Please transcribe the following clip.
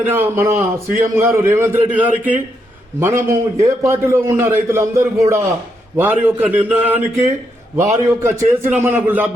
మన సీఎం గారు రేవంత్ రెడ్డి గారికి మనము ఏ పార్టీలో ఉన్న రైతులందరూ కూడా వారి యొక్క నిర్ణయానికి, వారి యొక్క చేసిన మనకు.